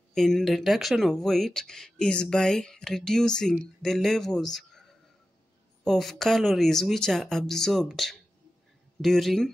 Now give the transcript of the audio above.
In reduction of weight is by reducing the levels of calories which are absorbed during.